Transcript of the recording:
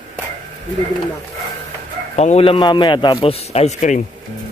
Hindi bibili na. Pangulam mamaya tapos ice cream.